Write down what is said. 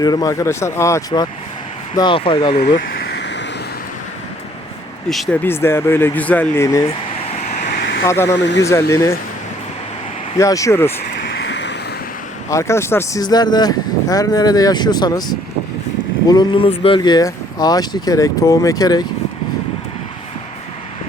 Arkadaşlar, ağaç var. Daha faydalı olur. İşte biz de böyle güzelliğini, Adana'nın güzelliğini yaşıyoruz. Arkadaşlar, sizler de her nerede yaşıyorsanız bulunduğunuz bölgeye ağaç dikerek, tohum ekerek.